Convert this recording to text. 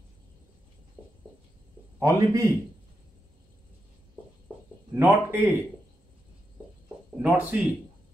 Only B, not A, not C.